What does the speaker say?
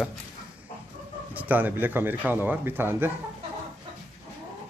İki tane Black Americano var. Bir tane de.